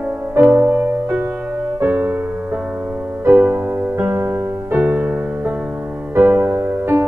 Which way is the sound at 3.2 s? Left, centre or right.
Right.